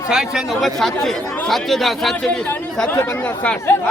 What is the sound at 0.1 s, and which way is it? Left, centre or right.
Speech, centre.